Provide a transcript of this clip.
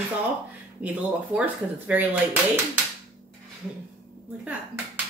Off. Need a little force because it's very lightweight. Like that.